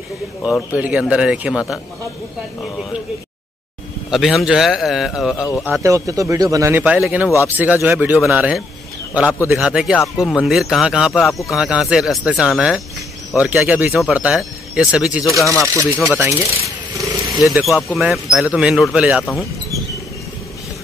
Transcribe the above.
और पेड़ के अंदर है देखिए माता। और अभी हम जो है आते वक्त तो वीडियो बना नहीं पाए, लेकिन हम वापसी का जो है वीडियो बना रहे हैं और आपको दिखाते हैं कि आपको मंदिर कहाँ कहाँ पर, आपको कहाँ कहाँ से रास्ते से आना है और क्या क्या बीच में पड़ता है, ये सभी चीज़ों का हम आपको बीच में बताएंगे। ये देखो, आपको मैं पहले तो मेन रोड पर ले जाता हूँ।